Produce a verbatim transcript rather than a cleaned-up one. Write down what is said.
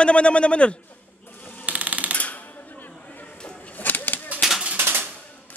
Mundur, mundur, mundur, mundur.